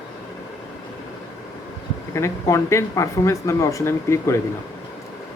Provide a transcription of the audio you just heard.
এখানে content performance নামে অপশনে আমি ক্লিক করে দিলাম।